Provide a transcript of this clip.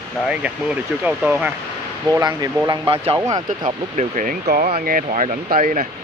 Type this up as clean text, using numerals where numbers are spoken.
Đấy, gạt mưa thì chưa có auto ha. Vô lăng thì vô lăng ba chấu ha, tích hợp nút điều khiển, có nghe thoại rảnh tay nè.